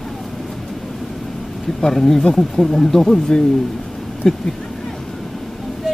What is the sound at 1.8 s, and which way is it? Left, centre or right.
Speech, centre.